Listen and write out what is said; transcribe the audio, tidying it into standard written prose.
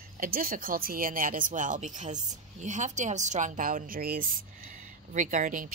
A difficulty in that as well, because you have to have strong boundaries regarding